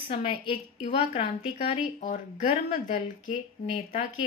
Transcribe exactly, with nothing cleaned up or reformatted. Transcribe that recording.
समय एक युवा क्रांतिकारी और गर्म दल के नेता के।